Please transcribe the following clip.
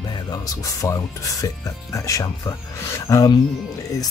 There that I sort of filed to fit that chamfer. It's